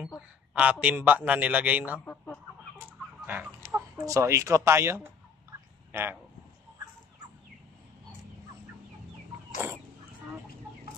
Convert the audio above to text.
Timba na nilagay, no? Yan. So, ikot tayo. Yan.